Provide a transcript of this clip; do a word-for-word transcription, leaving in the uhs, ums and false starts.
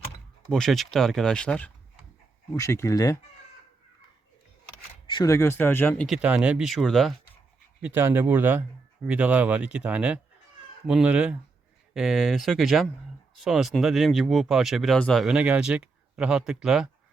Boşa çıktı arkadaşlar. Bu şekilde. Şurada göstereceğim iki tane, bir şurada, bir tane de burada vidalar var, iki tane. Bunları e, sökeceğim. Sonrasında dediğim gibi bu parça biraz daha öne gelecek. Rahatlıkla.